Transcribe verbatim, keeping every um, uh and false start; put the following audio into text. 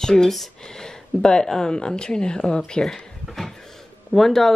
Shoes. But um, I'm trying to, oh, up here. one dollar.